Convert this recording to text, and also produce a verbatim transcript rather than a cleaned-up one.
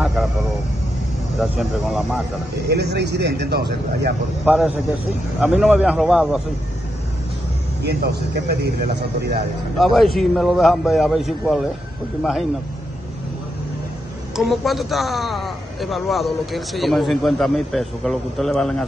Máscara, pero era siempre con la máscara. Él es reincidente entonces, allá por... Parece que sí. A mí no me habían robado así. Y entonces, ¿qué pedirle a las autoridades? A ver si me lo dejan ver, a ver si cuál es, porque imagínate. ¿Cómo cuánto está evaluado lo que él se llevó? Como en cincuenta mil pesos, que es lo que usted le valen a